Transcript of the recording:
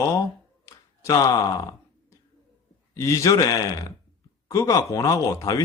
자, 2절에 그가 권하고 다윗.